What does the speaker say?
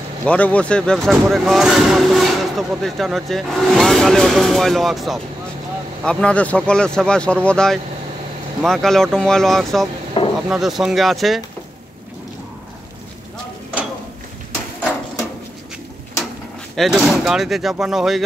ঘরে বসে ব্যবসা করে খাওয়ার একমাত্র বিশ্বস্ত প্রতিষ্ঠান হচ্ছে মা কালী অটোমোবাইল ওয়ার্কশপ। আপনাদের সকলের সেবায় সর্বদাই মা কালী অটোমোবাইল ওয়ার্কশপ আপনাদের সঙ্গে আছে। এই দেখুন গাড়িতে চাপানো হয়ে গেল।